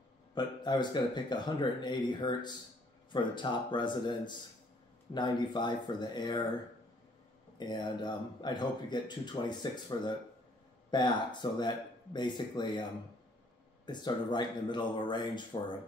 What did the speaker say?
But I was going to pick 180 hertz for the top resonance, 95 for the air, and I'd hope to get 226 for the back, so that basically it's sort of right in the middle of a range for a